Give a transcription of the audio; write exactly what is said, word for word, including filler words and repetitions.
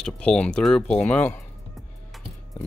To pull them through, pull them out. And